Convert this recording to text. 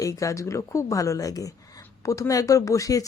এই গাছগুলো খুব ভালো লাগে। প্রথমে একবার বসিয়েছি।